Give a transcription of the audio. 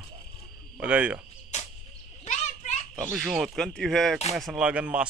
Olha aí, ó. Tamo junto. Quando tiver começando largando massa.